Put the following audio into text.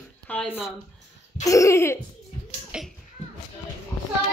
Hi, Mum.